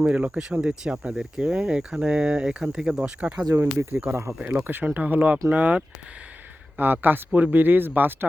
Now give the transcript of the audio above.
জমির লোকেশন দিচ্ছি আপনাদেরকে। এখান থেকে 10 কাঠা জমিন বিক্রি করা হবে। লোকেশনটা হলো আপনার কাঁচপুর ব্রিজ বাস।